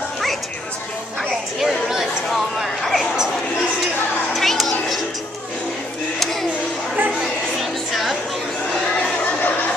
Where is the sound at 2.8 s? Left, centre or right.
Centre.